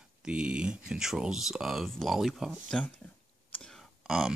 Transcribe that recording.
The controls of Lollipop down there.